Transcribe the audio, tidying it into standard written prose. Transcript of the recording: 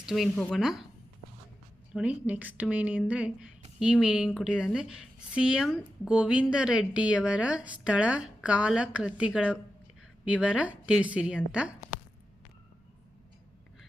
Next main ಹೋಗೋಣ. ನೋಡಿ, next main ಅಂದರೆ ಈ ಮೇನ್ ಏನು ಕೊಟ್ಟಿದೆ ಅಂದರೆ CM Govinda ರೆಡ್ಡಿಯವರ ಸ್ಥಳ, ಕಾಲ, ಕೃತಿಗಳ ವಿವರ ತಿಳಿಸಿರಿ ಅಂತ.